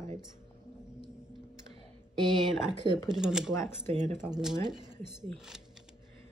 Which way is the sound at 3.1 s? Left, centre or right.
Centre.